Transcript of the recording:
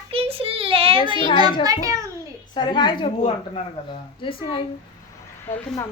లేవు, ఇది ఒక్కటే ఉంది. సరే, హాయ్ చెప్పు. అంటున్నాను కదా. Jessie, hi. వెళ్తున్నాం.